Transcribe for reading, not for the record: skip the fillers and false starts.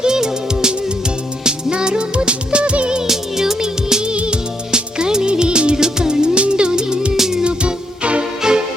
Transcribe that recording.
നറുമുത്തു വീഴുമീ കളിവീടു കണ്ടു നിന്നു.